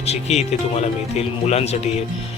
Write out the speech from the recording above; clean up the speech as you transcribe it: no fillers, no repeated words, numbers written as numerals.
चिकी इथे तुम्हाला मिळतील मुलांसाठी.